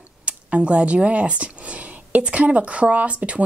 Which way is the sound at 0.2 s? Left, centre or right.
Right.